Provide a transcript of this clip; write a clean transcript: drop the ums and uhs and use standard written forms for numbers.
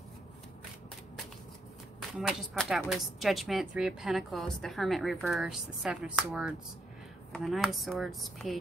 And what just popped out was Judgment, Three of Pentacles, the Hermit reverse, the Seven of Swords, the Knight of Swords, Page.